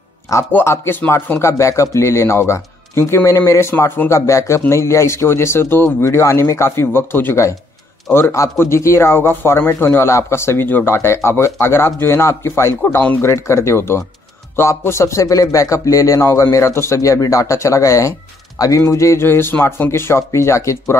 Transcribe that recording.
आपको आपके स्मार्टफोन का बैकअप ले लेना होगा, क्योंकि मैंने मेरे स्मार्टफोन का बैकअप नहीं लिया, इसकी वजह से तो वीडियो आने में काफ़ी वक्त हो चुका है। और आपको दिख ही रहा होगा फॉर्मेट होने वाला है आपका सभी जो डाटा है। अब अगर आप जो है ना आपकी फाइल को डाउनग्रेड करते हो तो आपको सबसे पहले बैकअप ले लेना होगा। मेरा तो सभी अभी डाटा चला गया है, अभी मुझे जो है स्मार्टफोन की शॉप पे जाके पूरा।